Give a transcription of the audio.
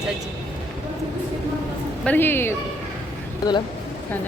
सच्ची. बरं, ही तुला.